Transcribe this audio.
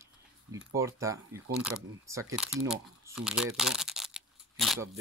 Il contrasacchettino sul retro finto a